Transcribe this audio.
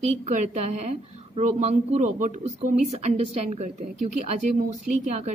Speak करता है, Manku robot उसको मिसअंडरस्टैंड करते हैं, क्योंकि अजय मोस्टली क्या करता।